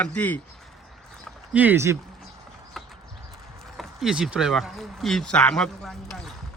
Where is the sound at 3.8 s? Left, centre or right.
Centre.